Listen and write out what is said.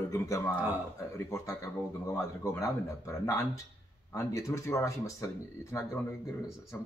ግምገማ ሪፖርት አቅርበው ግምገማ አድርገው ምናምን ነበረ እና አንድ የትምህርት ቢሮ ኃላፊ መሰለኝ የተናገረው ንግግር።